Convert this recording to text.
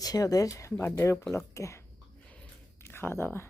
ওদের বার্থডের উপলক্ষে খাওয়া দাওয়া।